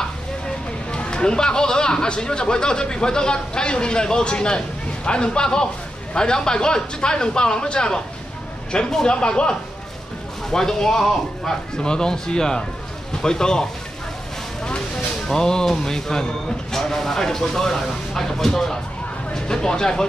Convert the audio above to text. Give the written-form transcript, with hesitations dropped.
200块就好啊，啊是要食皮刀，这边皮刀较有利咧，无钱咧。来200块，来200块，这台200人欲食无？全部200块。外头换吼，来。什么东西啊？皮刀哦。哦，没看。来来来，爱食皮刀的来啦，爱食皮刀的来。这大只皮。